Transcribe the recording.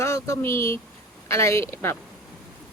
ก็มีอะไรแบบ